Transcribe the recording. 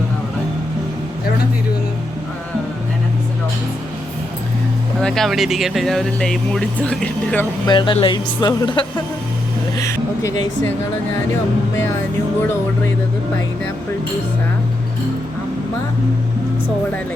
എവിടെ തീരുവെന്ന്? NFSന്റെ ഓഫീസിൽ. അതൊക്കെ അവിടെ ഇരിക്കട്ടെ. ഞാൻ ഒരു ലൈം കുടിച്ച് നോക്കിയിട്ട് അമ്മയുടെ lime soda. Okay guys, ഞാനും അമ്മയും അനുവും കൂടെ ഓർഡർ ചെയ്തത് പൈനാപ്പിൾ ജ്യൂസാ. അമ്മ സോഡ.